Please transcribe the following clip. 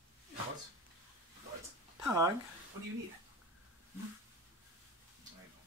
What? What? Tug. What do you need? Hmm? I know.